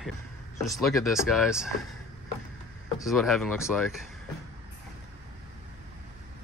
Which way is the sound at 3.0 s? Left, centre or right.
Centre.